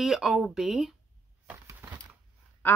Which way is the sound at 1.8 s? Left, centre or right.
Right.